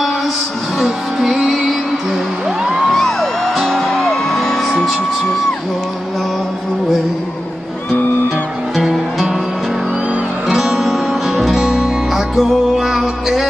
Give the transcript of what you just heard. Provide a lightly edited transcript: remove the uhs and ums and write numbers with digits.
And 15 days since you took your love away. I go out.